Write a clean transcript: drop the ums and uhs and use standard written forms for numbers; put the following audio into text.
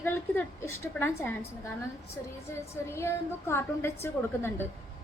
കുട്ടികൾക്ക് ഇത് ഇഷ്ടപ്പെടാൻ ചാൻസ് ഉണ്ട്. കാരണം ചെറിയ ചെറിയ എന്തോ കാർട്ടൂൺ ടച്ച് കൊടുക്കുന്നുണ്ട്.